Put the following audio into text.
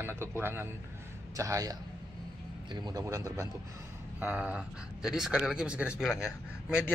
Karena kekurangan cahaya. Jadi mudah-mudahan terbantu. Jadi sekali lagi Mas Ganes bilang ya, media.